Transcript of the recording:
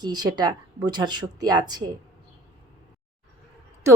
কি সেটা বোঝার শক্তি আছে? তো।